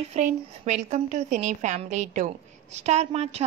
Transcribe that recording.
Friends, welcome to Cine Family 2 Star Maa.